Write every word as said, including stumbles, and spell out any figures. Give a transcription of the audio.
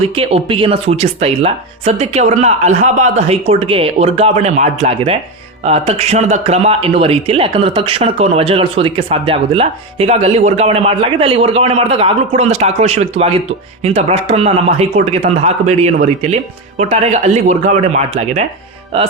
ಅದಕ್ಕೆ ಒಪ್ಪಿಗೆಯನ್ನು ಸೂಚಿಸ್ತಾ ಇಲ್ಲ. ಸದ್ಯಕ್ಕೆ ಅವರನ್ನ ಅಲಹಾಬಾದ್ ಹೈಕೋರ್ಟ್ಗೆ ವರ್ಗಾವಣೆ ಮಾಡಲಾಗಿದೆ, ಆ, ತಕ್ಷಣದ ಕ್ರಮ ಎನ್ನುವ ರೀತಿಯಲ್ಲಿ. ಯಾಕಂದ್ರೆ ತಕ್ಷಣಕ್ಕೆ ಅವರನ್ನು ವಜಾಗೊಳಿಸೋದಕ್ಕೆ ಸಾಧ್ಯ ಆಗೋದಿಲ್ಲ. ಹೀಗಾಗಿ ಅಲ್ಲಿ ವರ್ಗಾವಣೆ ಮಾಡಲಾಗಿದೆ. ಅಲ್ಲಿ ವರ್ಗಾವಣೆ ಮಾಡಿದಾಗ ಆಗಲೂ ಕೂಡ ಒಂದಷ್ಟು ಆಕ್ರೋಶ ವ್ಯಕ್ತವಾಗಿತ್ತು, ಇಂಥ ಭ್ರಷ್ಟರನ್ನ ನಮ್ಮ ಹೈಕೋರ್ಟ್ಗೆ ತಂದು ಹಾಕಬೇಡಿ ಎನ್ನುವ ರೀತಿಯಲ್ಲಿ. ಒಟ್ಟಾರೆಯಾಗಿ ಅಲ್ಲಿಗೆ ವರ್ಗಾವಣೆ ಮಾಡಲಾಗಿದೆ. ಆ,